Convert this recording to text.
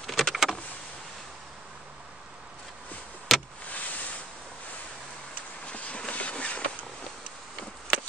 (no speech)